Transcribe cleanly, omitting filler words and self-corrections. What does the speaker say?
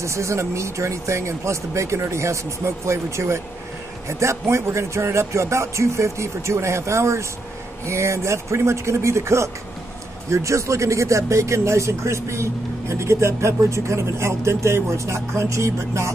This isn't a meat or anything, and plus the bacon already has some smoke flavor to it. At that point, we're going to turn it up to about 250 for 2.5 hours, and that's pretty much going to be the cook. You're just looking to get that bacon nice and crispy and to get that pepper to kind of an al dente where it's not crunchy but not